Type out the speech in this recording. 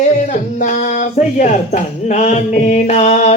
நன்னா. செய்யார் தன்னானே.